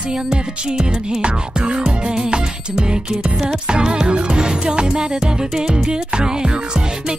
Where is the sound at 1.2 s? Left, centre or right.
Right.